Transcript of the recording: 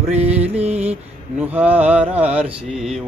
Gabreelii nu haraarsi.